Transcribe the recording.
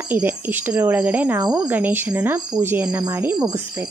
ಇದೆ. ಇಷ್ಟರ ಒಳಗಡೆ ನಾವು ಗಣೇಶನನ್ನ ಪೂಜೆಯನ್ನು ಮಾಡಿ ಮುಗಿಸ್ಬೇಕು.